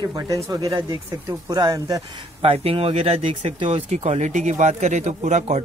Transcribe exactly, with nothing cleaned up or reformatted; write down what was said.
Buttons वगैरह देख सकते हो, पूरा अंदर पाइपिंग वगैरह देख सकते हो। इसकी क्वालिटी की बात करें तो पूरा कॉटन।